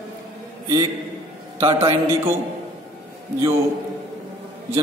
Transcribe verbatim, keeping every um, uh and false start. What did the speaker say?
एक टाटा इंडिको जो।